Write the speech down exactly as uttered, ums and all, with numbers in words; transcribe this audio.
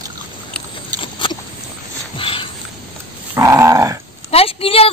Guys, clear.